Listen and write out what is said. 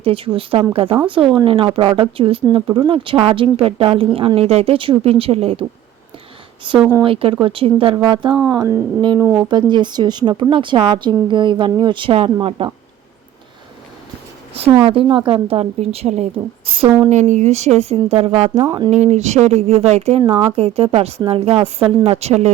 అయితే చూస్తాం కదా. సో నేను ఆ ప్రోడక్ట్ చూసినప్పుడు నాకు ఛార్జింగ్ పెట్టాలి అనేది అయితే చూపించలేదు. సో ఇక్కడికి వచ్చిన తర్వాత నేను ఓపెన్ చేసి చూసినప్పుడు నాకు ఛార్జింగ్ ఇవన్నీ వచ్చాయన్నమాట. సో అది నాకు అంత అనిపించలేదు. సో నేను యూజ్ చేసిన తర్వాత నేను ఇచ్చే రివ్యూ అయితే నాకైతే పర్సనల్గా అస్సలు నచ్చలేదు.